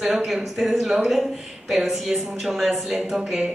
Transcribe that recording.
Espero que ustedes logren, pero sí es mucho más lento que